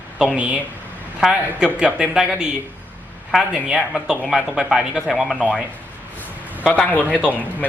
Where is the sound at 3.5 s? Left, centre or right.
Centre.